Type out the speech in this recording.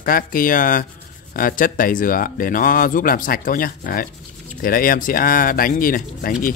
Các cái chất tẩy rửa để nó giúp làm sạch các bác nhá. Đấy. Thì đây em sẽ đánh đi này, đánh đi.